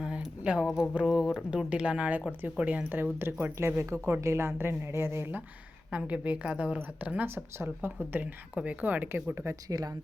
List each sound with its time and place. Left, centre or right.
0.0 s a sound: centre
1.1 s speech: centre
1.5 s speech: centre
2.9 s a woman's voice: right
5.9 s speech: right
7.3 s speech: right
9.2 s a woman's voice: right